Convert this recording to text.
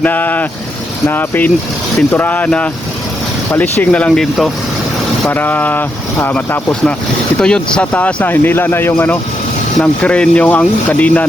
Na pinturahan na, polishing na lang din to para matapos na. Ito yung sa taas na hinila na yung ano ng crane yung ang kadina.